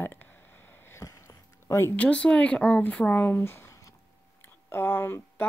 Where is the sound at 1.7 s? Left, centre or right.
Left.